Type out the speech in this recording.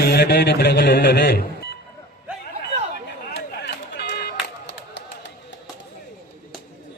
2 நிமிடங்கள் உள்ளது.